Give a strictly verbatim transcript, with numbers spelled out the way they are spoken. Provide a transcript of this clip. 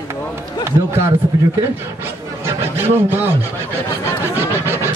Meu cara, você pediu o quê? Normal.